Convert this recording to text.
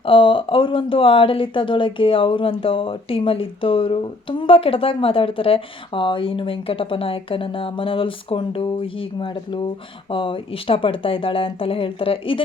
ಅವ್ರ ಒಂದು ಆಡಳಿತದೊಳಗೆ ಅವ್ರ ಒಂದು ಟೀಮಲ್ಲಿ ಇದ್ದವರು ತುಂಬ ಕೆಟ್ಟದಾಗಿ ಮಾತಾಡ್ತಾರೆ. ಏನು ವೆಂಕಟಪ್ಪ ನಾಯಕನನ್ನು ಮನವೊಲಿಸ್ಕೊಂಡು ಹೀಗೆ ಮಾಡಿದ್ಲು, ಇಷ್ಟಪಡ್ತಾ ಇದ್ದಾಳೆ ಅಂತೆಲ್ಲ ಹೇಳ್ತಾರೆ.